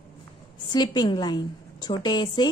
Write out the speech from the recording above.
Sleeping line, छोटे ए से।